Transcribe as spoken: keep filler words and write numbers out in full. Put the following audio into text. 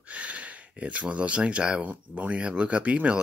It's one of those things I won't, won't even have to look up email.